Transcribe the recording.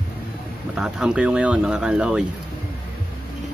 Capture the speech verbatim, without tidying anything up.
Matatakam kayo ngayon mga kanlahoy.